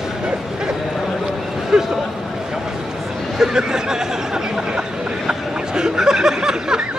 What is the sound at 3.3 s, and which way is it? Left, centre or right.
Speech, centre.